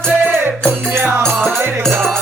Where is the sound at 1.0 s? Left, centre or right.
Right.